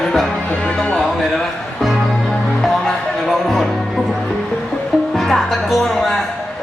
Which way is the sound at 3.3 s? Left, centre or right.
Centre.